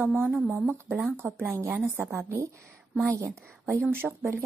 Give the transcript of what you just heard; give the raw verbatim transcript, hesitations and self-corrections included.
Tomoni momiq bilan qoplangani sababli mayin va yumshoq bo'lgan.